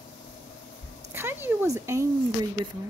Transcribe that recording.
Caillou was angry with